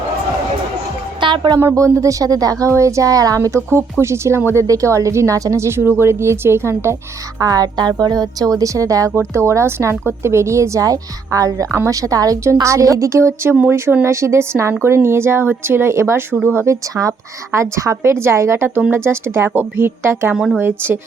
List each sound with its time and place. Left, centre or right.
1.2 s speech: right
1.5 s a woman's voice: right
4.6 s a woman's voice: right
7.3 s a woman's voice: right
16.9 s a woman's voice: right
20.3 s a woman's voice: centre
20.6 s speech: right